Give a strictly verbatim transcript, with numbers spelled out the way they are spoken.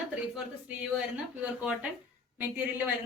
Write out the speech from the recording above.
Three fourth sleeve വരുന്ന pure cotton material വരുന്ന.